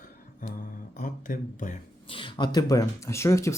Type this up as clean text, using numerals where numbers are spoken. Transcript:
АТБ. АТБ. А що я хотів